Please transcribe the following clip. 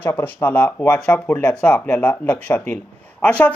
प्रश्नाला वाचा फोडल्याचं आपल्याला लक्षात येईल. अशाच.